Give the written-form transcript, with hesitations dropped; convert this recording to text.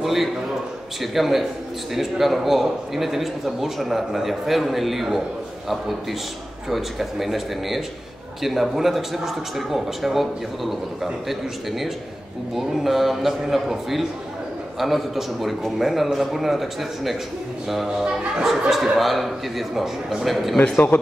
Πολύ σχετικά με τις ταινίες που κάνω εγώ, είναι ταινίες που θα μπορούσαν να διαφέρουν λίγο από τις πιο έτσι καθημερινές ταινίες και να μπορούν να ταξιδέψουν στο εξωτερικό. Βασικά, εγώ για αυτόν τον λόγο το κάνω. Τέτοιους ταινίες που μπορούν να έχουν ένα προφίλ, αν όχι τόσο εμπορικό μεν, αλλά να μπορούν να ταξιδέψουν έξω, σε φεστιβάλ και διεθνώς, να μπορούν να επικοινωνήσουν. Με στόχο.